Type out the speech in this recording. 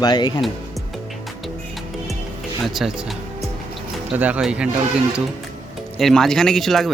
বা এখানে। আচ্ছা আচ্ছা, তো দেখো এখানটাও কিন্তু এর মাঝখানে কিছু লাগবে।